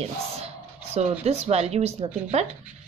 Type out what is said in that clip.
So this value is nothing but